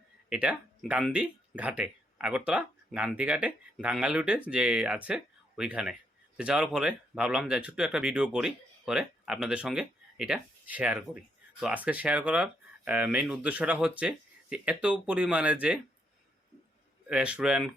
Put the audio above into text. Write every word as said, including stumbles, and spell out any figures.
এটা গান্ধী ঘাটে, আগরতলা গান্ধী ঘাটে গাঙ্গালুটে যে আছে ওইখানে। তো যাওয়ার পরে ভাবলাম যে ছোট্ট একটা ভিডিও করি, করে আপনাদের সঙ্গে এটা শেয়ার করি। তো আজকে শেয়ার করার মেইন উদ্দেশ্যটা হচ্ছে যে এত পরিমাণে যে রেস্টুরেন্ট।